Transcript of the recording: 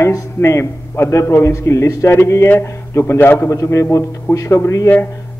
ने other province की list जारी की है, जो पंजाब के बच्चों के लिए बहुत खुशखबरी है।